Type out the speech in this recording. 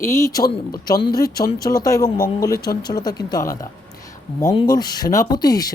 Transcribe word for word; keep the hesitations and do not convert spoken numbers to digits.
এই চন্দ্রের চঞ্চলতা এবং মঙ্গলের চঞ্চলতা কিন্তু আলাদা। মঙ্গল সেনাপতি হিসেবে।